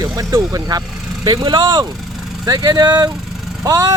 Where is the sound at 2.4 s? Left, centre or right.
Right.